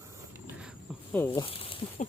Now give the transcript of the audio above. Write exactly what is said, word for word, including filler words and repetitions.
โอ้โห